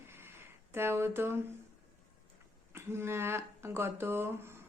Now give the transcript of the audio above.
তা ও তো গত